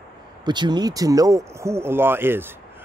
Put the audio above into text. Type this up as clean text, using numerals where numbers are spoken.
But you need to know who Allah is.